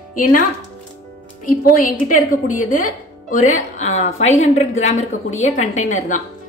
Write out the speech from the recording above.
ஏன்னா இப்போ என்கிட்ட இருக்கக்கூடியது ஒரு 500 கிராம் இருக்கக்கூடிய கண்டெய்னர் தான்.